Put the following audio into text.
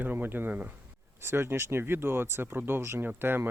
Громадянина. Сьогоднішнє відео — це продовження теми.